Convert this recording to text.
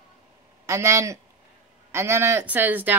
And then it says down.